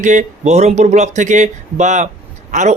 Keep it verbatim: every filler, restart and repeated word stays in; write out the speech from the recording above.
Baharampur block থেকে বা আরও।